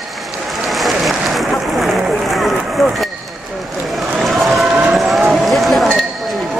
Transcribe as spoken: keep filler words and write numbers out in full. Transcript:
そうそうそうそう。